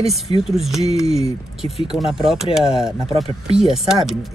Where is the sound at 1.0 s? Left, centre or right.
Right.